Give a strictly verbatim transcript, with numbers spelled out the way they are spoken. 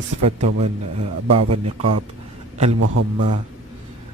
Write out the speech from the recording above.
استفدتوا من بعض النقاط المهمة.